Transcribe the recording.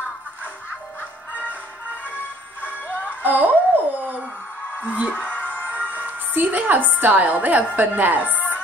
Oh! Yeah. See, they have style. They have finesse.